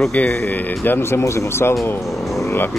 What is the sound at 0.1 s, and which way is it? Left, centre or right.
Speech, centre.